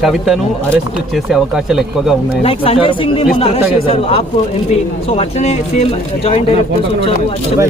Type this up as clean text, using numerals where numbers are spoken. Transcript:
కవితను అరెస్ట్ చేసే అవకాశాలు ఎక్కువగా ఉన్నాయని లైక్ సంజయ్ సింగ్ ని మొన్న అరెస్ట్ చేశారు ఆప్ ఎంపీ. సో అట్లనే same joint directors వచ్చారు.